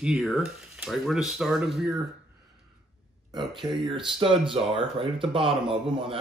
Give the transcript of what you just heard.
Here, right where the start of your, okay, your studs are, right at the bottom of them on that.